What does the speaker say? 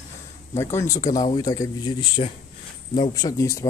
Na końcu kanału i tak jak widzieliście na uprzedniej stronie.